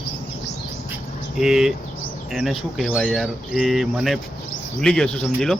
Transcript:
એને શું કહેવાય યાર, એ મને ભૂલી ગયો છું, સમજી લો.